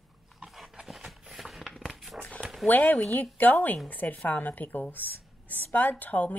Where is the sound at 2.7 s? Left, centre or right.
Left.